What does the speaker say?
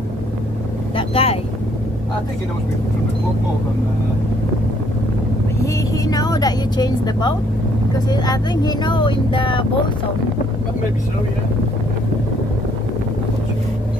That guy. I think he knows me from the club more than... He know that you changed the boat? Because I think he know in the Bolton. Well, maybe so, yeah. I'm not sure.